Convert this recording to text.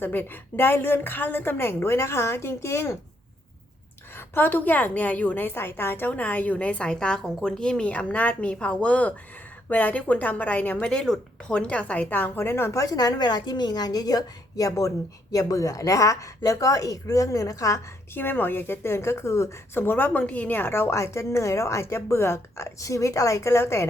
ำเร็จได้เลื่อนขั้นเลื่อนตำแหน่งด้วยนะคะ จริงๆ เพราะทุกอย่างเนี่ยอยู่ในสายตาเจ้านายอยู่ในสายตาของคนที่มีอำนาจมี power เวลาที่คุณทำอะไรเนี่ยไม่ได้หลุดพ้นจากสายตาของเขาแน่นอน เพราะฉะนั้นเวลาที่มีงานเยอะๆ อย่าบ่นอย่าเบื่อนะคะ แล้วก็อีกเรื่องหนึ่งนะคะ ที่แม่หมออยากจะเตือนก็คือ สมมติว่าบางทีเนี่ยเราอาจจะเหนื่อยเราอาจจะเบื่อชีวิตอะไรก็แล้วแต่